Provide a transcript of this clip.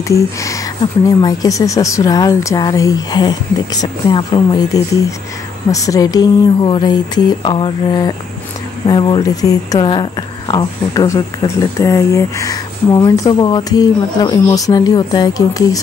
दीदी अपने मायके से ससुराल जा रही है। देख सकते हैं आप लोग, मेरी दीदी बस रेडी ही हो रही थी और मैं बोल रही थी थोड़ा आप फोटो शूट कर लेते हैं। ये मोमेंट तो बहुत ही मतलब इमोशनली होता है क्योंकि।